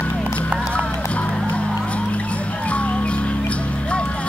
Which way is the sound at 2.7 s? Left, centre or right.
Left.